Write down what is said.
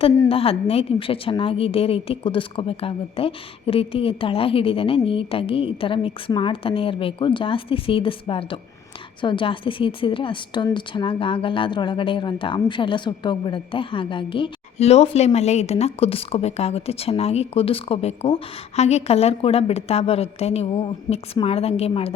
10ರಿಂದ 15 ನಿಮಿಷ ಚೆನ್ನಾಗಿ ಇದೇ ರೀತಿ ಕುದಿಸ್ಕೋಬೇಕಾಗುತ್ತೆ. ಈ ರೀತಿ ತಳ ಹಿಡಿದೇ ನೀಟಾಗಿ ಈ ಥರ ಮಿಕ್ಸ್ ಮಾಡ್ತಾನೆ ಇರಬೇಕು. ಜಾಸ್ತಿ ಸೀದಿಸ್ಬಾರ್ದು. ಸೊ ಜಾಸ್ತಿ ಸೀದಿಸಿದ್ರೆ ಅಷ್ಟೊಂದು ಚೆನ್ನಾಗಿ ಆಗಲ್ಲ, ಅದರೊಳಗಡೆ ಇರುವಂಥ ಅಂಶ ಎಲ್ಲ ಸುಟ್ಟೋಗ್ಬಿಡುತ್ತೆ. ಹಾಗಾಗಿ ಲೋ ಫ್ಲೇಮಲ್ಲೇ ಇದನ್ನು ಕುದಿಸ್ಕೋಬೇಕಾಗುತ್ತೆ. ಚೆನ್ನಾಗಿ ಕುದಿಸ್ಕೋಬೇಕು. ಹಾಗೆ ಕಲರ್ ಕೂಡ ಬಿಡ್ತಾ ಬರುತ್ತೆ ನೀವು ಮಿಕ್ಸ್ ಮಾಡ್ದಂಗೆ.